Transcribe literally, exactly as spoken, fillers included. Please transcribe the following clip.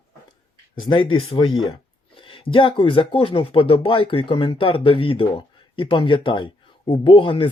Знайди своє. Дякую за кожну вподобайку і коментар до відео. І пам'ятай, у Бога не